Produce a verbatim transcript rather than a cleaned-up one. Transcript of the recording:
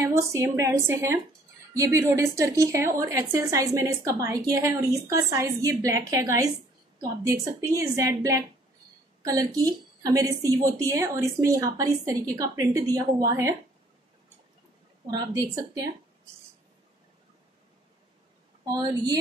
वो same brand से हैं। ये भी रोडस्टर की है और एक्सेल साइज मैंने इसका बाय किया है और इसका साइज ये ब्लैक है गाइज। तो आप देख सकते हैं ये Z black colour की हमें रिसीव होती है और इसमें यहाँ पर इस तरीके का प्रिंट दिया हुआ है और आप देख सकते हैं। और ये।